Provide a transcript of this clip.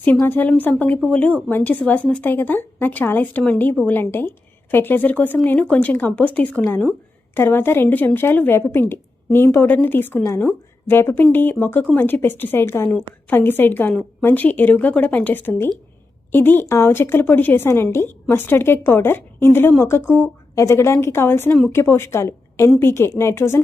సింహాచలం సంపంగి పువ్వులు మంచి సువాసన వస్తాయి కదా, నాకు చాలా ఇష్టం అండి ఈ పువ్వులంటే. ఫెర్టిలైజర్ కోసం నేను కొంచెం కంపోస్ట్ తీసుకున్నాను. తర్వాత 2 చెంచాలు వేపపిండి, నీమ్ పౌడర్ని తీసుకున్నాను. వేపపిండి మొక్కకు మంచి పెస్టిసైడ్ గాను, ఫంగిసైడ్ గాను, మంచి ఎరువుగా కూడా పనిచేస్తుంది. ఇది ఆవచెక్కల పొడి చేశానండి, mustard cake powder. ఇందులో మొక్కకు ఎదగడానికి కావాల్సిన ముఖ్య పోషకాలు NPK, nitrogen.